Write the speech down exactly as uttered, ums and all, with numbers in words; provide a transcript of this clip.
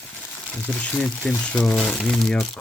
Зручний тим, що він як.